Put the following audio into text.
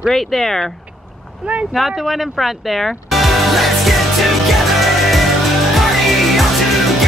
Right there. Come on, Not the one in front there. Let's get together, party all together.